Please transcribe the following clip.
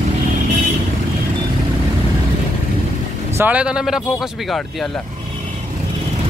साले तो ना मेरा फोकस बिगाड़ दिया। अल्लाह।